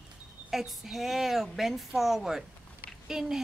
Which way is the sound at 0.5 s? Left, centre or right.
Centre.